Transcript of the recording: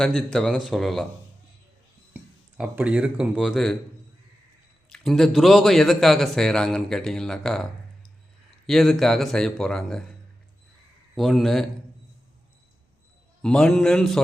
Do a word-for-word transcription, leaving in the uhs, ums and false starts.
சந்தித்தவங்க சொல்லலாம். அப்படி இருக்கும்போது இந்த துரோகம் எதுக்காக செய்கிறாங்கன்னு கேட்டிங்கன்னாக்கா, எதுக்காக செய்ய போகிறாங்க? ஒன்று, மண்ணுன்னு சொல்.